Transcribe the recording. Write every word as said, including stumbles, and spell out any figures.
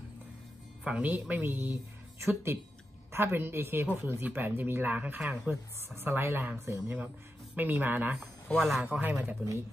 ฝั่งนี้ไม่มีชุดติด ถ้าเป็น เอ เค พวก ศูนย์สี่แปด จะมีรางข้างๆ เพื่อสไลด์รางเสริมใช่ไหมครับ ไม่มีมานะ เพราะว่ารางเขาให้มาจากตัวนี้